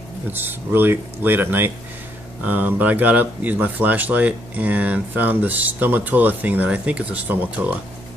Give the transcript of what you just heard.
It's really late at night. But I got up, used my flashlight, and found this Stomatola thing that I think is a Stomatola.